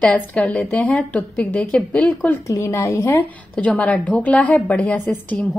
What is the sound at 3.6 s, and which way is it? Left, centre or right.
A woman's voice, centre.